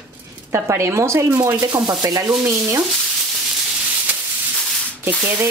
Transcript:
Taparemos el molde con papel aluminio que quede